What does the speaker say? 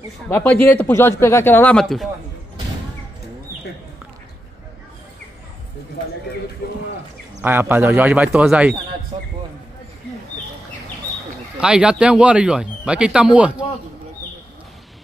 Vai pra direita pro Jorge pegar aquela lá, Matheus. Aí, rapaziada, o Jorge vai tosar aí. Aí, já tem agora, Jorge. Vai quem tá morto.